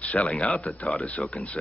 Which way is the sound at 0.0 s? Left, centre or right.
Left.